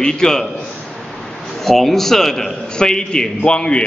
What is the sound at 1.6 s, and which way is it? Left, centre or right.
A man's voice, centre.